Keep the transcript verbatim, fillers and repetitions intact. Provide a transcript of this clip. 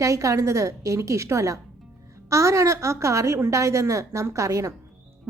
കാണുന്നത് എനിക്ക് ഇഷ്ടമല്ല. ആരാണ് ആ കാറിൽ ഉണ്ടായതെന്ന് നമുക്കറിയണം.